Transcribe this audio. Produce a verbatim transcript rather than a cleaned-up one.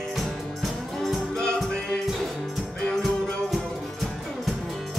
Woke up and found old Oklahoma.